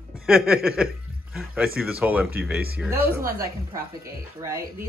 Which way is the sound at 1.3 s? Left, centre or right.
Centre.